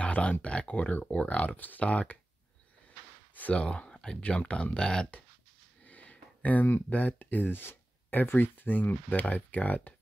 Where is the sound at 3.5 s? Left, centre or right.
Left.